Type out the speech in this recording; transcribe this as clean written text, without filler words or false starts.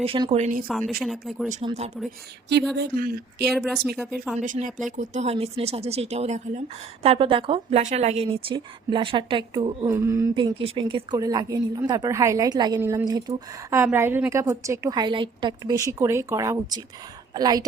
Foundation করে নিয়ে foundation apply করেছিলাম। তারপরে কীভাবে এয়ার ব্রাশ মেকআপের ফাউন্ডেশন অ্যাপ্লাই করতে হয় মেশিনের সাহায্যে সেটাও দেখালাম। তারপর দেখো ব্লাশার লাগিয়ে নিচ্ছি। ব্লাশারটা একটু পিঙ্কিশ পিঙ্কিশ করে লাগিয়ে নিলাম। তারপর হাইলাইট লাগিয়ে নিলাম, যেহেতু ব্রাইডাল মেকআপ হচ্ছে একটু হাইলাইটটা একটু বেশি করে করা উচিত। লাইট।